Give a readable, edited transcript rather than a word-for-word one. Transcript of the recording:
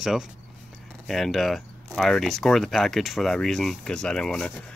Myself. And I already scored the package for that reason, because I didn't want to